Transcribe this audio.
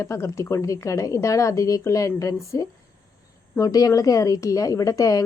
പകർത്തിക്കൊണ്ടിരിക്കുകയാണ്. ഇതാണ് അതിലേക്കുള്ള എൻട്രൻസ്. ഇങ്ങോട്ട് ഞങ്ങൾ കയറിയിട്ടില്ല. ഇവിടെ തേങ്ങ.